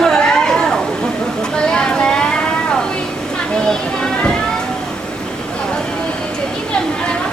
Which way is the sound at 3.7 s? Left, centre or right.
Centre.